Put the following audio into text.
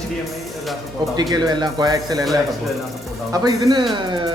HDMI എല്ലാം support. ഒപ്റ്റിക്കലും എല്ലാം കോയാക്സലും എല്ലാം സപ്പോർട്ട്. എല്ലാം സപ്പോർട്ട് ആവും. അപ്പോൾ ഇതിന്